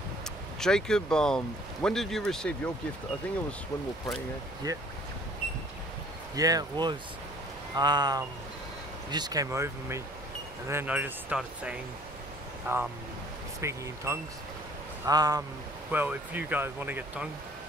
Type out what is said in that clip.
Jacob, when did you receive your gift? I think it was when we were praying, eh? Yeah. Yeah, it was. It just came over me, and then I just started saying, speaking in tongues. Well, if you guys want to get tongue,